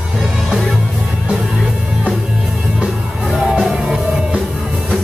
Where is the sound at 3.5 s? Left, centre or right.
Centre.